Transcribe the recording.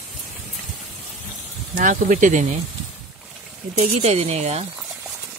4 ಬಿಟ್ಟಿದ್ದೀನಿ, ಇದು ತೆಗಿತಾ ಇದ್ದೀನಿ ಈಗ.